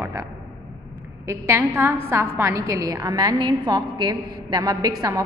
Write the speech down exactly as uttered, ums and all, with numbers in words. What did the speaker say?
Water. एक tank था साफ पानी के लिए। A man named Fox gave them a big sum of.